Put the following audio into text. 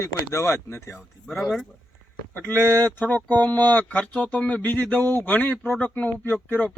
કોઈ દવા જ નથી આવતી, બરાબર? એટલે થોડોક આમ ખર્ચો તો મેં બીજી દવાઓ ઘણી પ્રોડક્ટનો ઉપયોગ કર્યો.